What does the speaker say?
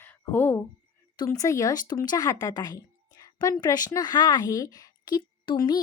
हो, तुमचं यश तुमच्या हातात आहे, पण प्रश्न हा आहे की तुम्ही.